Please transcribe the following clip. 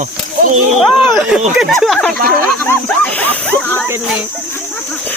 Oh, kejut aku. Kene.